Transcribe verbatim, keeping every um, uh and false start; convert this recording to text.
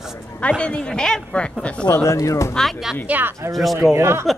I didn't even have breakfast. Well, then you don't I got, yeah. I really Just go home.